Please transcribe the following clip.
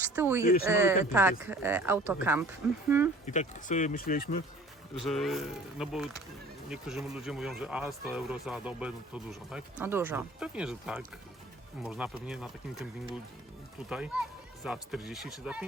Z tyłu Jeszcze mały kemping tak, autokamp. Mhm. I tak sobie myśleliśmy, że no bo niektórzy ludzie mówią, że a 100 euro za dobę, no to dużo, tak? No dużo. No pewnie, że tak. Można pewnie na takim kempingu tutaj za 40 czy za